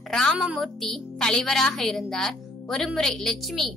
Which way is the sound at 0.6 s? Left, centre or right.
Centre.